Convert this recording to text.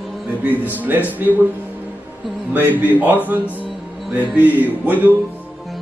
Maybe displaced people, maybe orphans, maybe widows.